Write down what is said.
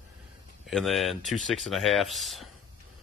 And then 2 6.5s.